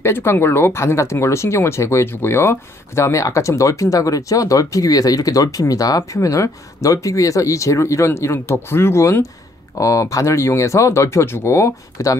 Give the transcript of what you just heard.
빼죽한 걸로 바늘 같은 걸로 신경을 제거해 주고요. 그 다음에 아까처럼 넓힌다 그랬죠? 넓히기 위해서 이렇게 넓힙니다. 표면을 넓히기 위해서 이 재료 이런 더 굵은 바늘을 이용해서 넓혀주고, 그 다음에.